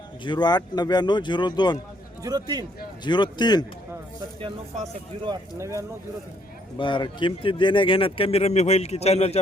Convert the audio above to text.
089902. 03. 03. हा, 9765089903. बरं, किमतीत देण्या घेण्यात कमी रमी होईल की चॅनलच्या?